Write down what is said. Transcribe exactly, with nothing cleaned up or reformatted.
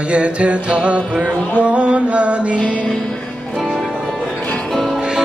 대답을 원하니.